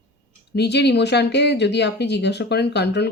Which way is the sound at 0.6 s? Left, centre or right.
Left.